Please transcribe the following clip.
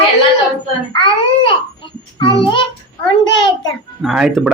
ಎಲ್ಲ ತೋರಿಸ್ತಾನೆ. ಅಲ್ಲೇ ಅಲ್ಲಿ ಒಂದೇ ಐತೆ. ಆಯ್ತು ಬಿಡ.